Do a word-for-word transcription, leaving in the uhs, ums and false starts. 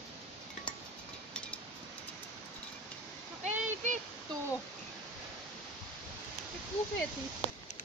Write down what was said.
No ei vittu! Se kusetit.